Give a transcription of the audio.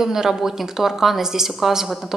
работник, то арканы здесь указывают на то,